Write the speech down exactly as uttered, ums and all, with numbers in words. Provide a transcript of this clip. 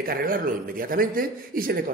Que arreglarlo inmediatamente y se le